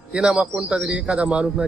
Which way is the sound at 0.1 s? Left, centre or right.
Centre.